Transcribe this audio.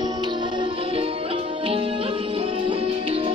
(no speech)